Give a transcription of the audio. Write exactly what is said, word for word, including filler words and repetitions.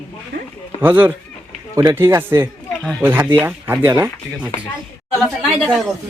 হুজুর ওটা ঠিক আছে, ওই হাদিয়া হাদিয়া না? ঠিক আছে, ঠিক আছে।